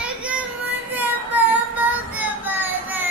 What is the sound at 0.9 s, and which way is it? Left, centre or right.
Child singing, centre.